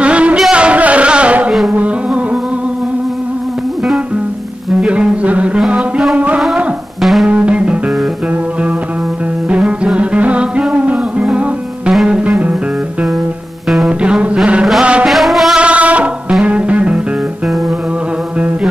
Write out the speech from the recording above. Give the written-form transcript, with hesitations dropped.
እንዲያው ዘራፊዋ፣ እንዲያው ዘራፊዋ፣ እንዲያው ዘራፊዋ፣ እንዲያው ዘራፊዋ።